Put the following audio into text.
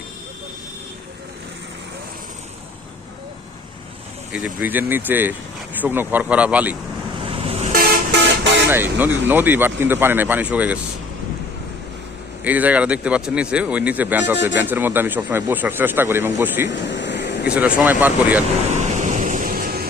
এই যে ব্রিজের নিচে শুকনো খড়খড়া বালি, পানি নাই, নদী নদী বাট কিন্তু পানি নাই, পানি শুকিয়ে গেছে। এই যে জায়গাটা দেখতে পাচ্ছেন নিচে, ওই নিচে বেঞ্চ আছে, বেঞ্চের মধ্যে আমি সবসময় বসার চেষ্টা করি এবং বসি, কিছুটা সময় পার করি আর কি।